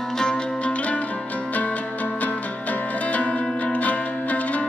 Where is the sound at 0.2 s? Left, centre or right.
Centre.